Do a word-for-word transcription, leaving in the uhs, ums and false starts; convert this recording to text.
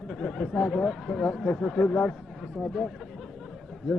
Müsaade, teşekkürler. Müsaade.